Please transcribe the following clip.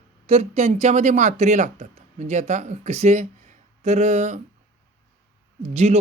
तर त्यांच्यामध्ये मात्रे लागतात. म्हणजे आता कसे, तर जी लोक.